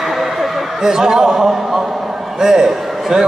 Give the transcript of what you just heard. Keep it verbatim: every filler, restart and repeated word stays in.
네, 저희가 네, 저희가.